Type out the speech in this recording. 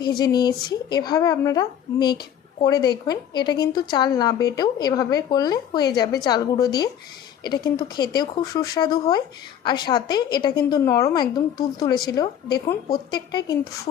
ভেজে নিয়েছি। এভাবে আপনারা মেখে করে দেখবেন, এটা কিন্তু চাল না বেটেও এভাবে করলে হয়ে যাবে চাল গুঁড়ো দিয়ে। এটা কিন্তু খেতেও খুব সুস্বাদু হয়, আর সাথে এটা কিন্তু নরম একদম তুলতুলে ছিল। দেখুন প্রত্যেকটাই কিন্তু।